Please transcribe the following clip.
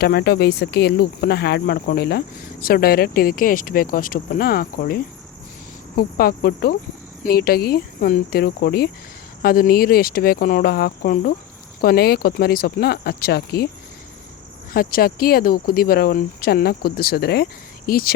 Tomato ಬೇಯಿಸೋಕ್ಕೆ ಎಲ್ಲೂ ಉಪ್ಪನ್ನ add ಮಾಡ್ಕೊಂಡಿಲ್ಲ. ಸೊ ಡೈರೆಕ್ಟ್ ಇದಕ್ಕೆ ಎಷ್ಟು ಬೇಕೋ ಅಷ್ಟು ಉಪ್ಪನ್ನು ಹಾಕ್ಕೊಳ್ಳಿ. ಉಪ್ಪು ಹಾಕ್ಬಿಟ್ಟು ನೀಟಾಗಿ ಒಂದು ತಿರುವು ಕೊಡಿ. ಅದು ನೀರು ಎಷ್ಟು ಬೇಕೋ ನೋಡೋ ಹಾಕ್ಕೊಂಡು ಕೊನೆಗೆ ಕೊತ್ತಂಬರಿ ಸೊಪ್ಪನ್ನ ಹಚ್ಚಾಕಿ ಅದು ಕುದಿ ಬರೋ ಒಂದು ಚೆನ್ನಾಗಿ ಕುದಿಸಿದ್ರೆ ಈ.